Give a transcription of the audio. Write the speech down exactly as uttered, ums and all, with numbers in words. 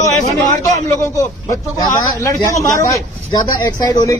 ऐसे मार दो हम लोगों को, बच्चों को, आप लड़कियों को मारोगे। ज्यादा एक्साइट होने।